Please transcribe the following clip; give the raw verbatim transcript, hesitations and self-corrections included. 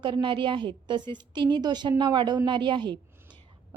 करणारी आहे, तसेच तिन्ही दोषांना वाढवणारी आहे.